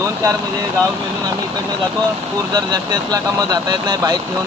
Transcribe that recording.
दोन चार म्हणजे गाव मिळून आम्ही इकडनं जातो. पूर जर जास्त असला का मग जाता येत नाही बाईक घेऊन.